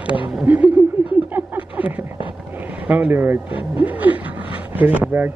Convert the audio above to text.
I'm gonna leave it right there. Putting it back.